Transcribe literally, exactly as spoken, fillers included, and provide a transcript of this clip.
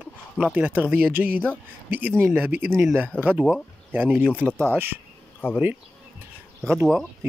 ونعطي له تغذية جيدة بإذن الله. بإذن الله غدوه، يعني اليوم ثلاثة عشر افريل، غدوه.